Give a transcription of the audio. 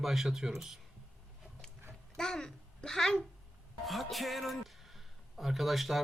Başlatıyoruz. Hangi Arkadaşlar.